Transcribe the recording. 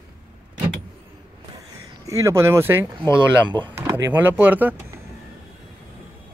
Y lo ponemos en modo Lambo. Abrimos la puerta.